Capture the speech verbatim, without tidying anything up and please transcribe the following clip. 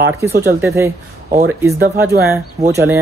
आठ की सौ चलते थे और इस दफ़ा जो है वो चले।